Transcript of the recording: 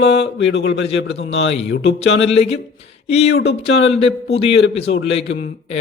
വീടുകൾ പരിചയപ്പെടുത്തുന്ന യൂട്യൂബ് ചാനലിലേക്കും ഈ യൂട്യൂബ് ചാനലിന്റെ പുതിയൊരു എപ്പിസോഡിലേക്കും.